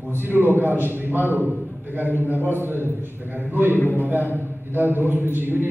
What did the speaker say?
Consiliul Local și primarul pe care dumneavoastră și pe care noi îl vom avea în data de 18 iunie.